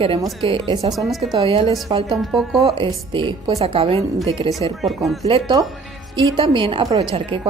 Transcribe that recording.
Queremos que esas zonas que todavía les falta un poco, pues acaben de crecer por completo. Y también aprovechar que